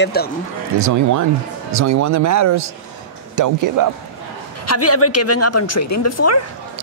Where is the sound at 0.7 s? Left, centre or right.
Right.